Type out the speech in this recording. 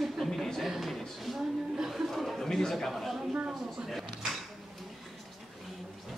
No miris, eh? No miris. No miris a càmera.